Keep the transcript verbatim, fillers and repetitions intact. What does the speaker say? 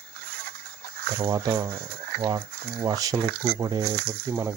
తర్వాత వర్షం ఎక్కువ పడే కొద్దీ మనకు.